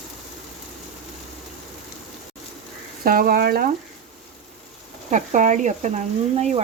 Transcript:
സവാള, തക്കാളിയൊക്കെ നന്നായി.